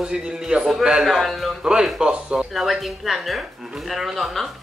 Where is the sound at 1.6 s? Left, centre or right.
Centre.